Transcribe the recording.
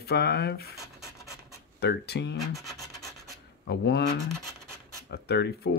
5, 13, a 1, a 34.